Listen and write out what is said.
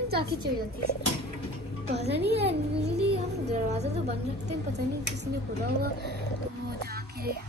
जाके चढ़ जाती है। पता नहीं है, यूजुअली हम दरवाज़ा तो बंद रखते हैं, पता नहीं किसी ने खोला होगा तो वो जाके।